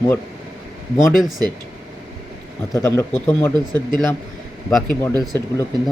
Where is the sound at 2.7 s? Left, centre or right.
Centre.